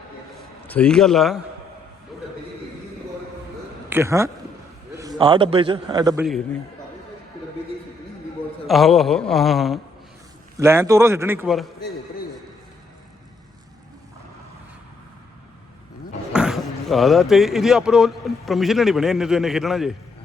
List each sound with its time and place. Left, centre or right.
0.7 s speech: centre
3.8 s a man's voice: centre
6.2 s speech: centre
8.6 s a man's voice: centre
16.3 s speech: centre